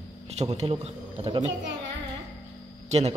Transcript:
Cho kuv thiab lub ko, cia ntawm.